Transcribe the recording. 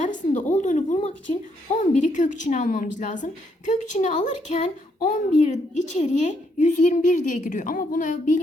Arasında olduğunu bulmak için 11'i kök içine almamız lazım. Kök içine alırken 11 içeriye 121 diye giriyor. Ama buna